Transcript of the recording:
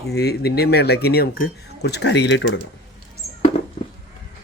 ഇതിന്റെ മേളിലേക്ക് ഇനി നമുക്ക് കുറച്ച് കരിയിലിട്ട് കൊടുക്കാം.